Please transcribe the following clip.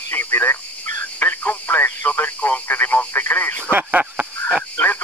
Possibile del complesso del Conte di Montecristo. Le